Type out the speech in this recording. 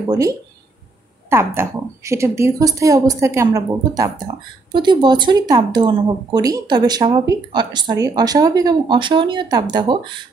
বলি তাপদাহ। সেটার দীর্ঘস্থায়ী অবস্থাকে আমরা বলবো তাপদাহ। প্রতি বছরই তাপদাহ অনুভব করি, তবে অস্বাভাবিক এবং অসহনীয় তাপদাহ।